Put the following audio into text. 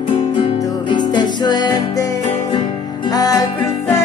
Tuviste suerte al cruzar.